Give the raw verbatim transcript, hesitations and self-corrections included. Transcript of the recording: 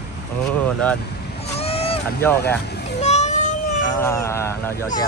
Ừ, lên. Ảnh vô kìa. À, là vô xe.